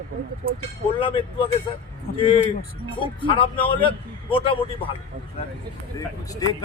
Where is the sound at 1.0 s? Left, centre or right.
Centre.